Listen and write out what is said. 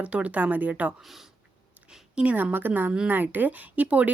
കൊടുത്താൽ മതി കേട്ടോ. ഇനി നമുക്ക് നന്നായിട്ട് ഈ പൊടി.